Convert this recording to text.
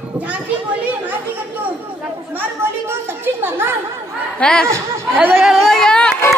झांसी बोली माफी कर तू मर बोली तो सच्ची मरना। है ऐसा कर क्या?